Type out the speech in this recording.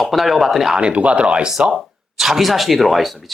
적분하려고 봤더니 안에 누가 들어가 있어? 자기 자신이 들어가 있어.